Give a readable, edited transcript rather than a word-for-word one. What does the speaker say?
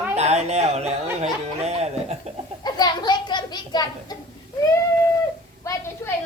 ตายแล้วแหละโอ้ยใครดูแลเลย ดังเล็กเกินพิกัด ว่าจะช่วย